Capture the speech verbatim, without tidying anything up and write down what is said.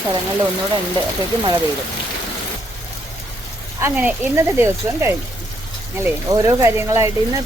സ്ഥലങ്ങളിൽ ഒന്നുകൂടെ ഉണ്ട്, അപ്പോഴേക്കും മഴ പെയ്തു. അങ്ങനെ ഇന്നത്തെ ദിവസവും കഴിഞ്ഞു അല്ലേ? ഓരോ കാര്യങ്ങളായിട്ട് ഇന്ന്.